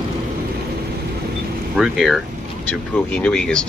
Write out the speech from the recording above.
Route Air, to Puhinui is